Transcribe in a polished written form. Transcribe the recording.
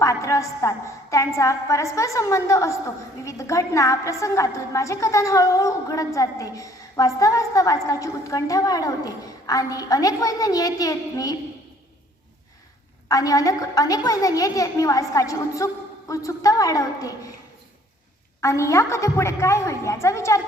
पात्र असतात, त्यांचा परस्पर संबंध असतो. विविध घटना प्रसंगातून माझे कथन हळूहळू उघडत जाते. वाचता वाचता वाचकाची उत्कंठा वाढवते आणि अनेक वर्णन येत येत मी वाचकाची उत्सुकता वाढवते आणि या कथेपुढे काय होईल याचा विचार.